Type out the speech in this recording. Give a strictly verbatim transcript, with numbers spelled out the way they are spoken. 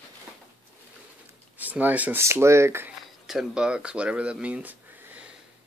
It's nice and slick. ten bucks, whatever that means.